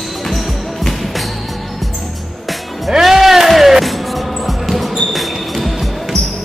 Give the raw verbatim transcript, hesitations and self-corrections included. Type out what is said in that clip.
Hey!